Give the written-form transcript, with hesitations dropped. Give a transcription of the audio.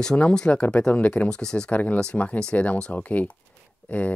Seleccionamos la carpeta donde queremos que se descarguen las imágenes y le damos a OK.